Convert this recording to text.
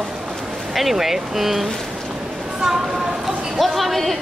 Anyway, What time is it?